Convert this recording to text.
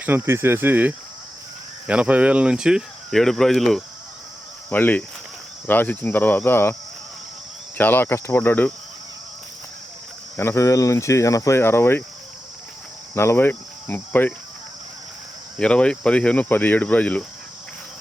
తీసేసి 80,000 నుంచి 7 ప్రైజులు మళ్ళీ రాసిచ్చిన తర్వాత చాలా కష్టపడ్డాడు. 80,000 నుంచి 80, 60, 40, 30, 20, 15, 10, 7 ప్రైజులు.